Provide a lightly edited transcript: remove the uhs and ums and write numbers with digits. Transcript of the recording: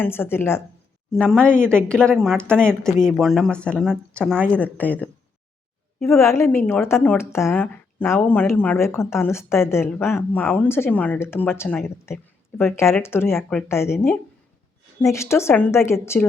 ಅನ್ಸೋದಿಲ್ಲ. ನಮ್ಮನೇಲಿ ರೆಗ್ಯುಲರಾಗಿ ಮಾಡ್ತಾನೆ ಇರ್ತೀವಿ ಈ ಬೋಂಡ ಮಸಾಲಾನ, ಚೆನ್ನಾಗಿರುತ್ತೆ ಇದು. ಇವಾಗಲೇ ನೀವು ನೋಡ್ತಾ ನೋಡ್ತಾ ನಾವು ಮನೇಲಿ ಮಾಡಬೇಕು ಅಂತ ಅನ್ನಿಸ್ತಾ ಇದೆ ಅಲ್ವಾ? ಒಂದ್ಸರಿ ಮಾಡಿ, ತುಂಬ ಚೆನ್ನಾಗಿರುತ್ತೆ. ಇವಾಗ ಕ್ಯಾರೆಟ್ ತುರಿ ಹಾಕ್ಕೊಳ್ತಾ ಇದ್ದೀನಿ. ನೆಕ್ಸ್ಟು ಸಣ್ಣದಾಗಿ ಹೆಚ್ಚಿರೋ.